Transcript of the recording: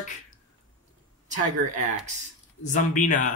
Tiger Axe. Zombina.